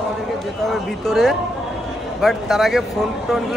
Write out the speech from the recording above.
আমাদেরকে যেতে হবে ভিতরে, বাট তার আগে ফোন টোনগুলো।